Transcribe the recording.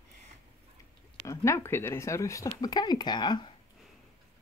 Nou kun je er eens een rustig bekijken, hè?